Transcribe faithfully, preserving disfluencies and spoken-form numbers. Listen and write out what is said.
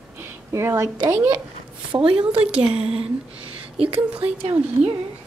You're like, dang it, foiled again. You can play down here.